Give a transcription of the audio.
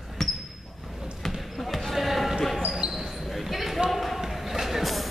Give it.